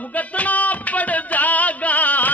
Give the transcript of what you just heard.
भुगतना पड़ जागा।